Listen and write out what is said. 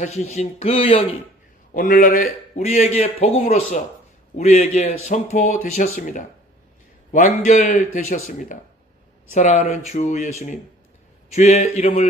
하신 그 영이 오늘날에 우리에게 복음으로서 우리에게 선포되셨습니다. 완결되셨습니다. 사랑하는 주 예수님, 주의 이름을